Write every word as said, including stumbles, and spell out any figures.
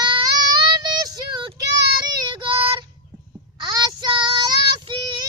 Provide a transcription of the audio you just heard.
আমি সুখের ঘর আশায় আছি।